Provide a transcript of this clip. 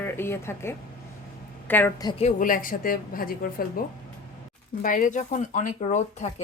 ইয়ে থাকে, ক্যারট থাকে, ওগুলো একসাথে ভাজি করে ফেলবো। বাইরে যখন অনেক রোদ থাকে।